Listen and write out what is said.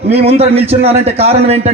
మీ ముందర నిల్చున్నానంటే కారణం ఏంటంటే.